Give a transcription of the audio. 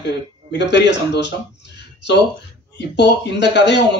மிகப்பெரிய சந்தோஷம். ஸோ இப்போ இந்த கதையை உங்க